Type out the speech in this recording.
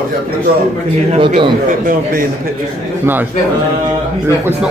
Well done. Be in the picture. No. It's not.